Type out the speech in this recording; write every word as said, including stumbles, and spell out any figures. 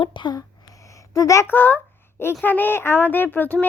ওঠা। তো দেখো, এখানে আমাদের প্রথমে।